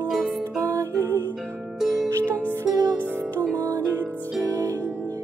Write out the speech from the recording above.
Глаз твоих, что слез туманит тень.